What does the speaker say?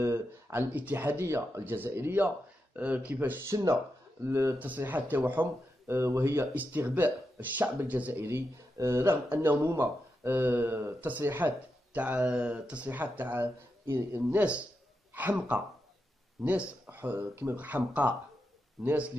على الاتحادية الجزائرية، كيفاش شفنا التصريحات تاعهم، وهي استغباء الشعب الجزائري، رغم انهم هما تصريحات تاع الناس حمقى، ناس كما حمقاء، ناس.